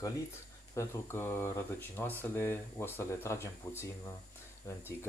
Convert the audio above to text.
Călit, pentru că rădăcinoasele o să le tragem puțin în tigaie.